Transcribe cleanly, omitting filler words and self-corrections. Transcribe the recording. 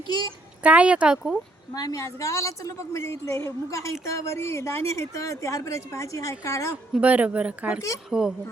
की. काय आहे काकू? मामी आज गावाला चलो बघ, म्हणजे इथले हे मुगा आहे तर वरी दाणे आहे तर ते हरभऱ्याची भाजी आहे काढा. बरं बरं, काढ. हो.